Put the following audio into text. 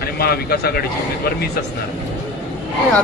आणि महाविकास आघाडीचे उमेदवार मीच असणार. नाही.